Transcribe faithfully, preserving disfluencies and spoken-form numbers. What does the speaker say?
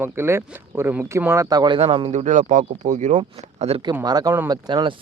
மக்களே, ஒரு முக்கியமான தகவலை தான் நாம் இந்த வீடியோவில் பார்க்க போகிறோம். அதற்கு மறக்காமல் நம்ம சேனலை.